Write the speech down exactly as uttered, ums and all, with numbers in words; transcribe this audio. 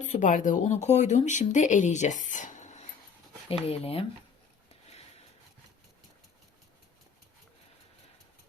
Su bardağı unu koydum. Şimdi eleyeceğiz. Eleyelim.